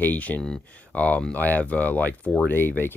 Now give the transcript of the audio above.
Vacation. I have like 4-day vacation.